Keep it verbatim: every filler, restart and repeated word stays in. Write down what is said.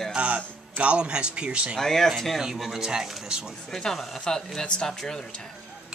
Uh, Golem has piercing, I asked him to and he will attack do it. this one. What are you talking about? I thought that stopped your other attack.